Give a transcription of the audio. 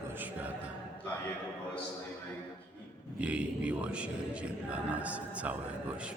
Świata. Dla Jego bolesnej męki. Miej miłosierdzie dla nas i całego świata.